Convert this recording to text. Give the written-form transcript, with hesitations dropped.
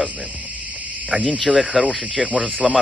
Один человек, хороший человек, может сломать.